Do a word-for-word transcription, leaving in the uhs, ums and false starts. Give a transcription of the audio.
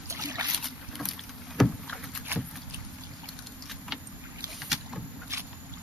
(no speech)